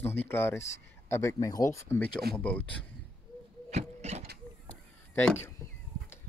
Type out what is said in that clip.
Nog niet klaar is, heb ik mijn Golf een beetje omgebouwd. Kijk.